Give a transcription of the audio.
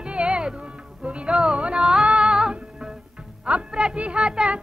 లేదు భువిలోనా అప్రతిహత.